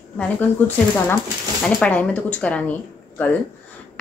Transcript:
मैंने कल कुछ से बताना, मैंने पढ़ाई में तो कुछ करा नहीं कल।